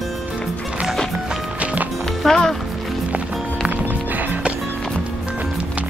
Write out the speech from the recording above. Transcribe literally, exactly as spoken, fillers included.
Ah.